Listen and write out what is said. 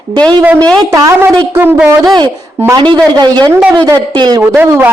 தெய்வமே தாமதிக்கும் போது மனிதர்கள் எந்த விதத்தில் உதவுவார்?